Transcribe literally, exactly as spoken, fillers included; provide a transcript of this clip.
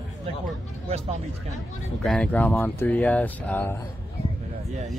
Lake Worth, West Palm Beach County. Granite Grom on three S. Uh, Yeah,